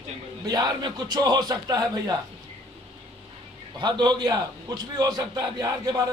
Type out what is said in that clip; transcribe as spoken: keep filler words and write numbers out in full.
बिहार में कुछ हो सकता है भैया, हद हो गया, कुछ भी हो सकता है बिहार के बारे।